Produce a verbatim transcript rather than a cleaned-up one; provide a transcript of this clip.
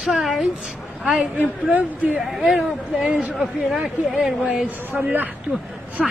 Besides, I improved the aeroplanes of Iraqi Airways. صلحت.